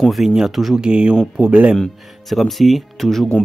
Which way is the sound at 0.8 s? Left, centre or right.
Right.